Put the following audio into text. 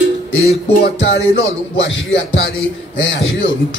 Èèpo atare náà ló ń bo àṣírí atare, àṣírí òní tú.